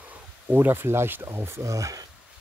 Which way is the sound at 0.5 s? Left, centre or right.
Right.